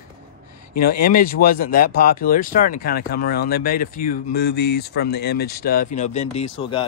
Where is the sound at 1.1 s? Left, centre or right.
Left.